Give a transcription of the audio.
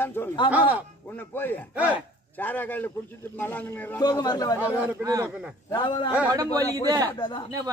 ஆமா. உன்னை போய் சாரா கையில குடிச்சிட்டு மலாங்க. உடம்பு வலிக்குது. என்ன?